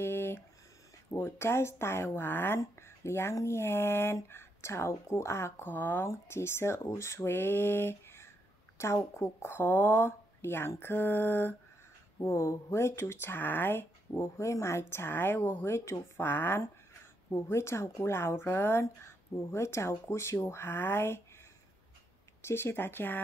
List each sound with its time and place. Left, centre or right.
0.0 s a sound: left
1.1 s speech: left
22.4 s speech: left